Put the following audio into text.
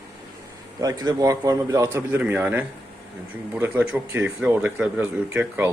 Belki de bu akvaryuma bile atabilirim yani. Çünkü buradakiler çok keyifli. Oradakiler biraz ürkek kaldı.